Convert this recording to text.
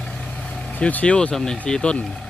ชิวๆ ส่ำนี่ สี่ต้น